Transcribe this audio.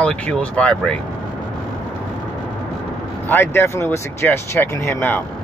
Molecules vibrate. I definitely would suggest checking him out.